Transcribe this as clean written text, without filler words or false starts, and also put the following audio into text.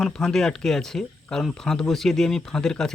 এখন ফাঁদে আটকে আছে, কারণ ফাঁদ বসিয়ে দিয়ে আমি ফাঁদের কাছে।